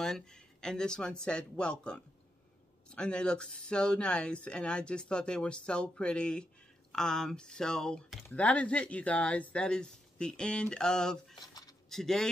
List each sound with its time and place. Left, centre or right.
0.0 s speech: centre
11.3 s cutlery: centre
11.9 s speech: centre